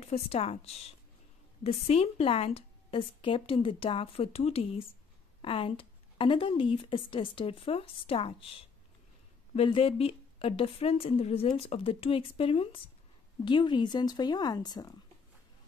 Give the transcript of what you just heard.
For starch. The same plant is kept in the dark for 2 days and another leaf is tested for starch. Will there be a difference in the results of the two experiments? Give reasons for your answer.